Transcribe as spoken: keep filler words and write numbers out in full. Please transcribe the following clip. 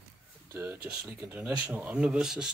The Justice League International Omnibus is